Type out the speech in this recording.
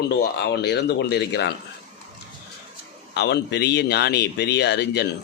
அவன் இறந்து கொண்டிருக்கிறான். அவன் பெரிய ஞானி, பெரிய அறிஞன்.